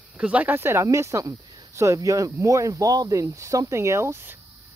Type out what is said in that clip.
Because like I said, I missed something. So if you're more involved in something else,